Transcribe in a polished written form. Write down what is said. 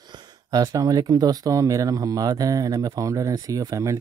अस्सलाम वालेकुम दोस्तों, मेरा नाम हम्माद है and I am founder and CEO of M।